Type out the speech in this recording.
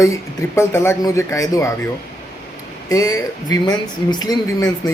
Triple તલાકનો જે કાયદો આવ્યો એ વિમેન્સ, મુસ્લિમ વિમેન્સને.